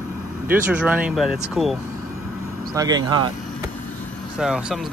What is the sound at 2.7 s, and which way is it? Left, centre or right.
Speech, centre.